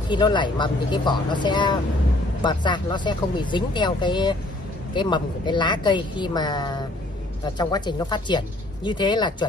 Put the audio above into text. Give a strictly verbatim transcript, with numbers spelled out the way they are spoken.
Khi nó nảy mầm thì cái vỏ nó sẽ bật ra, nó sẽ không bị dính theo cái cái mầm của cái lá cây khi mà trong quá trình nó phát triển. Như thế là chuẩn.